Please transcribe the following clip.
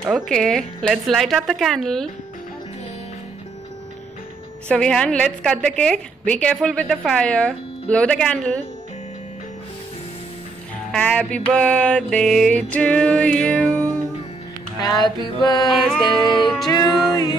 Okay, let's light up the candle. Okay. So Vihaan, let's cut the cake. Be careful with the fire. Blow the candle. Happy birthday to you. Happy birthday to you.